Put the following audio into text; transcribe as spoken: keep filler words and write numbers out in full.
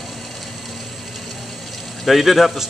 Now you did have to